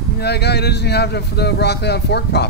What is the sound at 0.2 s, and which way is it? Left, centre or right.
Speech, left.